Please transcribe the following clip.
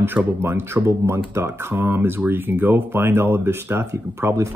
Troubled Monk, troubledmonk.com is where you can go find all of their stuff. You can probably